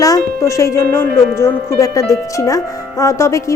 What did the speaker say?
তো সেই জন্য লোকজন খুব একটা দেখছি না। তবে কি।